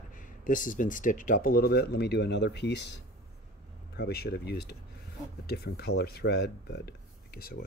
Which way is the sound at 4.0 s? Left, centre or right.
Left.